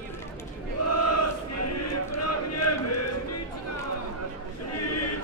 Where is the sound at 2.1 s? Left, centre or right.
Left.